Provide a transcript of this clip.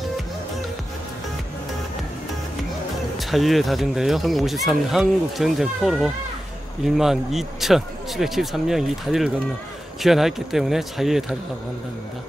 자유의 다리인데요. 1953년 한국전쟁 포로 12,773명이 이 다리를 건너 귀환하였기 때문에 자유의 다리라고 한답니다.